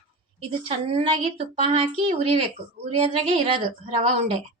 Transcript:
ಇದು ಚೆನ್ನಾಗಿ ತುಪ್ಪ ಹಾಕಿ ಹುರಿಬೇಕು. ಹುರಿಯೋದ್ರಾಗೆ ಇರೋದು ರವೆ ಉಂಡೆ.